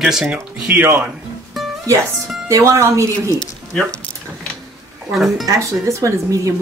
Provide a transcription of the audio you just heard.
Guessing heat on. Yes, they want it on medium heat. Yep. Or actually, this one is medium.